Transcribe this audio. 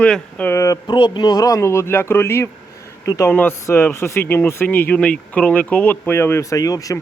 Пробну гранулу для кролів. Тут у нас в сусідньому селі юний кроликовод появився. І, в общем,